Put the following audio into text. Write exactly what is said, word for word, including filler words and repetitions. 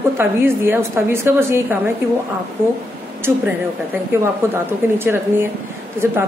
आपको तावीज़ दिया है, उस तावीज़ का बस यही काम है कि वो आपको चुप रहने को कहता है, क्योंकि वो आपको दांतों के नीचे रखनी है। तो जब दांतों